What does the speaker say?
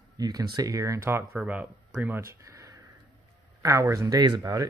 You can sit here and talk for about pretty much hours and days about it.